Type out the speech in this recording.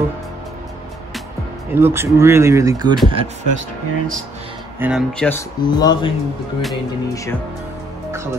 It looks really, really good at first appearance, and I'm just loving the Garuda Indonesia color.